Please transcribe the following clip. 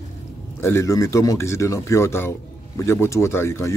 Ẹ lè lomi tó mọ̀, kì í ṣe dandan pure water o. Bó jẹ́ bottle water, you can.